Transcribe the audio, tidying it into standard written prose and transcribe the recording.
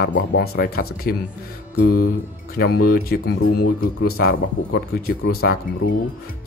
របស់បងស្រីខាត់សុខឹម គឺខ្ញុំមើលជាគំរូមួយ គឺគ្រួសាររបស់ពួកគាត់គឺជាគ្រួសារគំរូ។